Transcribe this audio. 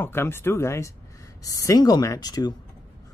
Comes through, guys. Single match, too.